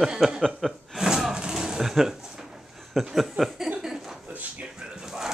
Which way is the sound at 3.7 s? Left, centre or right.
Centre.